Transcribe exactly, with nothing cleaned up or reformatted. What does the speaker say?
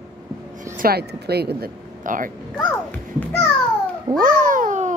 She tried to play with the dart. Go! Go! Whoa!